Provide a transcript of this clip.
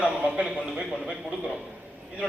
நம்ம மக்களுக்கு கொண்டு போய் கொடுக்குறோம். இதோட.